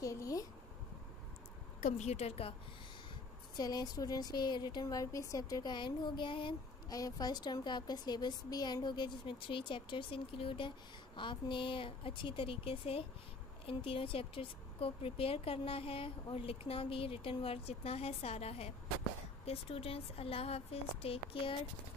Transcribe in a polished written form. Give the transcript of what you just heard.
के लिए कंप्यूटर का। चलें स्टूडेंट्स, ये रिटन वर्क भी इस चैप्टर का एंड हो गया है। फर्स्ट टर्म का आपका सिलेबस भी एंड हो गया, जिसमें 3 चैप्टर्स इंक्लूड है। आपने अच्छी तरीके से इन तीनों चैप्टर्स को प्रिपेयर करना है और लिखना भी, रिटन वर्क जितना है सारा है। ओके स्टूडेंट्स, अल्लाह हाफिज़, टेक केयर।